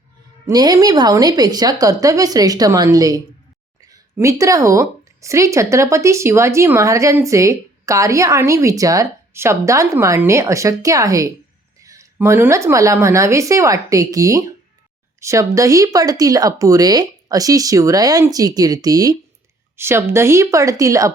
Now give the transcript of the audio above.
नेहमी भावनेपेक्षा कर्तव्य श्रेष्ठ मानले. मित्र हो, श्री छत्रपती शिवाजी महाराजांचे कार्य आणि विचार शब्दांत मांडणे अशक्य आहे. म्हणूनच मला म्हणावेसे वाटते की, शब्दही पडतील अपुरे अशी शिवरायांची कीर्ती, शब्दही पडतील.